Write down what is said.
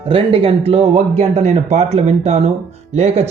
2 గంటలు 1 గంట నేను పాటలు వింటాను, లేక.